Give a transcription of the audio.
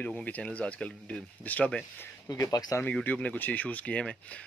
लोगों के चैनल्स आजकल डिस्टर्ब हैं क्योंकि पाकिस्तान में यूट्यूब ने कुछ इश्यूज़ किए हैं।